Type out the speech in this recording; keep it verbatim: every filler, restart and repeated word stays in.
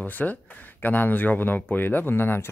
Bo'lsa, kanalimizga obuna bo'lib qo'yinglar. Bundan ham.